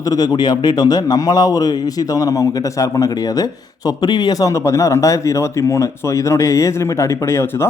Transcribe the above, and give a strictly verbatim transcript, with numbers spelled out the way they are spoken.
கொடுத்துருக்கக்கூடிய அப்டேட் வந்து நம்மளா ஒரு விஷயத்தை வந்து நம்ம உங்ககிட்ட ஷேர் பண்ண கிடையாது. ஸோ ப்ரீவியஸாக வந்து பார்த்தீங்கன்னா ரெண்டாயிரத்தி இருபத்தி மூணு, ஸோ இதனுடைய ஏஜ் லிமிட் அடிப்படையை வச்சு தான்.